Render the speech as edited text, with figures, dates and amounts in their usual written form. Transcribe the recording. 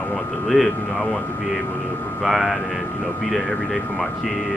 I want to live. You know, I want to be able to provide and, you know, be there every day for my kids.